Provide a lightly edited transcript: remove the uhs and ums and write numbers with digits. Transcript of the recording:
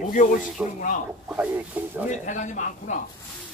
목욕을 시키는구나. 국화의 계절에 물이 대단히 많구나.